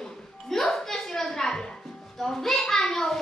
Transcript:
Znów ktoś rozrabia. To wy, anioły.